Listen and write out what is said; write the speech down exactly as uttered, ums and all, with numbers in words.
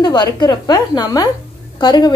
வறுக்கிறப்ப நம்ம கருக.